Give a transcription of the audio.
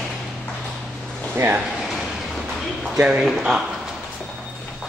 Yeah. Going up.